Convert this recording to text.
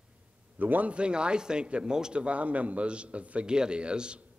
The one thing I think that most of our members forget is